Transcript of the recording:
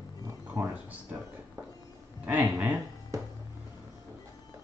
The corners are stuck. Dang, man.